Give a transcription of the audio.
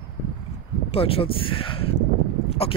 Patrząc.